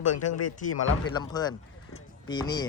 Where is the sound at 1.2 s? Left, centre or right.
Centre.